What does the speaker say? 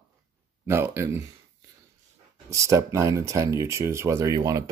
No, in step 9 and 10, you choose whether you want to